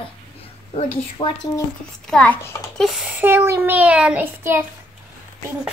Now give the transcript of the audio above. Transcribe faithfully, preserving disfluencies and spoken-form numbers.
Look, he's watching into the sky. This silly man is just being